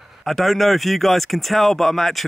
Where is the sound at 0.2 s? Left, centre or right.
Centre.